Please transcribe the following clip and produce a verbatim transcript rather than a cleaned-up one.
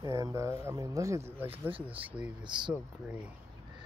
And uh, I mean, look at like look at this leaf. It's so green.